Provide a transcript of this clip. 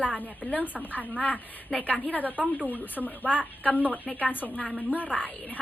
ลาเนี่ยเป็นเรื่องสำคัญมาก ในการที่เราจะต้องดูอยู่เสมอว่ากำหนดในการส่งงานมันเมื่อไหร่นะคะ